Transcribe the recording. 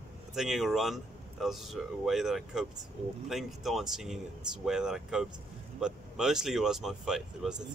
Taking a run, that was a way that I coped, or playing guitar and singing, it's a way that I coped. But mostly it was my faith. It was the